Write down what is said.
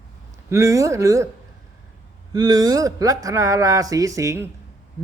หรือลัคนาราศีสิงห์